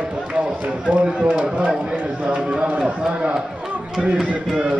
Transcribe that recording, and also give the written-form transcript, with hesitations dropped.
Malo se odmoriti, ovo je pravo vrijeme za odmjeravanje snaga. 30.